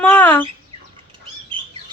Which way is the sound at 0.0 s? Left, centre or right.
Centre.